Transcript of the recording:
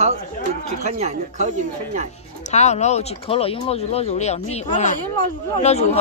Chỉ khá nhảy, khởi gì khá nhảy. Tháo lo chỉ khấu lo dùng lo rủ了你，lo rủ.